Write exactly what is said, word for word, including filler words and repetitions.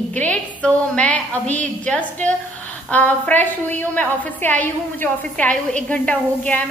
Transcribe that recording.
Great. So मैं अभी just fresh हुई हूँ, मैं ऑफिस से आई हूँ, मुझे ऑफिस से आए हुए एक घंटा हो गया है।